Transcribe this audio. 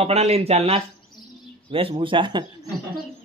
कपडा लेन चालनास, वेशभूषा.